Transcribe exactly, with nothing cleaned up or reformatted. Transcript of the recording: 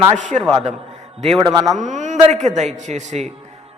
ఆశీర్వాదం దేవుడు మనందరికీ దయచేసి.